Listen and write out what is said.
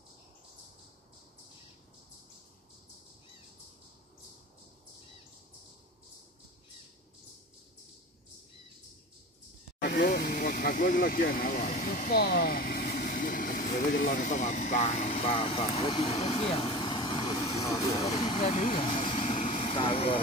ခးကျိလီၤခံဂၤနၤလီၤ, လီၤန့ၣ် တၢ်မၤဘၣ်ဘၣ်ဘၣ်.